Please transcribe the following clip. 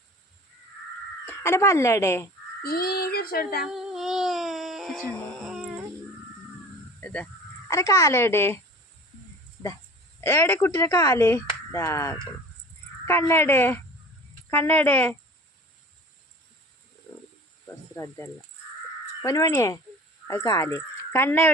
അന്റെ പല്ലേടെ? ഈ ചിരിച്ചെടുത്താ. ഇതാ അന്റെ കാലേടെ? ഇതാ ഏടെ കുട്ടീടെ കാല്? ഇതാ കണ്ണേടെ? കണ്ണേടെ? ശ്രദ്ധല്ല പൊന്നുമണിയേ, അത് കാല് കണ്ണ.